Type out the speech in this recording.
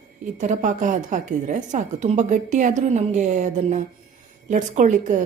ಈ ಥರ ಪಾಕ ಅದು ಹಾಕಿದರೆ ಸಾಕು. ತುಂಬ ಗಟ್ಟಿಯಾದರೂ ನಮಗೆ ಅದನ್ನು ಲಟ್ಸ್ಕೊಳ್ಳಿಕ್ಕೆ.